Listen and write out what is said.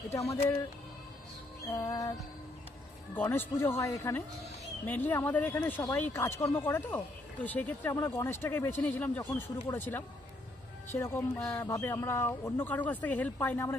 এটা আমাদের গণেশ পুজো হয় এখানে। মেনলি আমাদের এখানে সবাই কাজকর্ম করে, তো সেক্ষেত্রে আমরা গণেশটাকে বেছে নিয়েছিলাম যখন শুরু করেছিলাম। সেরকম ভাবে আমরা অন্য কারোর কাছ থেকে হেল্প পাই না, আমরা।